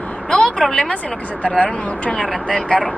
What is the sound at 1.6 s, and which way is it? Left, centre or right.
Speech, left.